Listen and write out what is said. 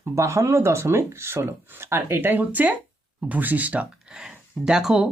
52.16। আর এটাই হচ্ছে ভূশিষ্টক। দেখো।